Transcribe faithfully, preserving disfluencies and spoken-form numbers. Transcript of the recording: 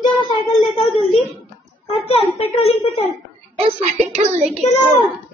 मैं साइकिल लेता हूँ जल्दी और चल पेट्रोलिंग पे चल। ए साइकिल लेके चलो।